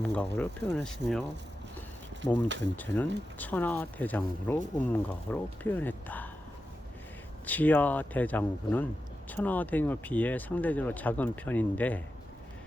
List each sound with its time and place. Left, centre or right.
0.0 s speech: centre
2.7 s speech: centre
7.4 s speech: centre